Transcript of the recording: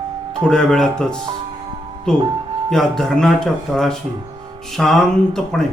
थोड्या वेळातच तो या धरणाच्या तळाशी शांतपणे.